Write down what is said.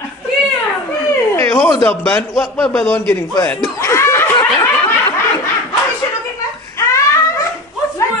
Hey, hold up, man. Why am I the one getting fat? How is she looking like? What's